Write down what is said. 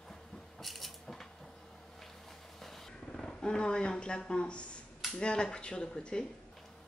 On oriente la pince vers la couture de côté.